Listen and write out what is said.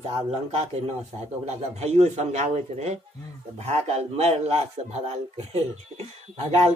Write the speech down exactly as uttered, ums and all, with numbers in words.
तऽ आब लंकाके नाश हैत। ओकरा तऽ भाइयो समझाबैत रहै, तऽ भायके मारलासँ भगालकै भगाल।